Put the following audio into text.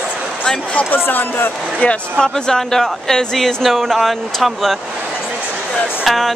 I'm Papa Xander. Yes, Papa Xander, as he is known on Tumblr. Yes. And